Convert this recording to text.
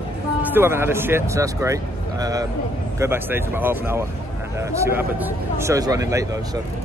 Still haven't had a shit, so that's great. Go backstage in about half an hour and see what happens. Show's running late though, so.